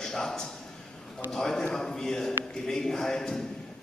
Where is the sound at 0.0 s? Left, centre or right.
Centre.